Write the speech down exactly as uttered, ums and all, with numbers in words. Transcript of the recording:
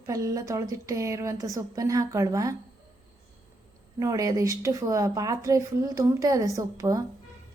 ಎಲ್ಲ ತೊಳೆದಿಟ್ಟೇ ಇರುವಂಥ ಸೊಪ್ಪನ್ನು ಹಾಕೊಳ್ಳುವ. ನೋಡಿ, ಅದು ಎಷ್ಟು ಫ ಪಾತ್ರೆ ಫುಲ್ ತುಂಬ್ತಾ ಇದೆ ಸೊಪ್ಪು.